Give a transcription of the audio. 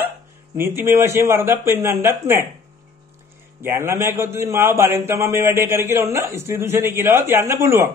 නීතිමය වශයෙන් වරදක් පෙන්වන්නත් නෑ. ගෑනු ළමයා කිව්වොත් ඉතින් මාව බලෙන් තමයි මේ වැඩේ කරේ කියලා ඔන්න ස්ත්‍රී දූෂණය කියලාවත් යන්න පුළුවන්.